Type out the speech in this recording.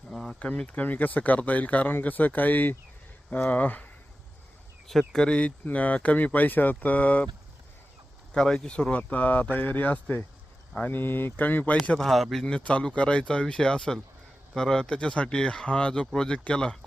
कमीत कमी कसं करता येईल, कारण कसं काही शेतकरी कमी पैशात करायची सुरुवात तयारी असते आणि कमी पैशात हा बिझनेस चालू करायचा विषय असेल तर त्याच्यासाठी हा जो प्रोजेक्ट केला.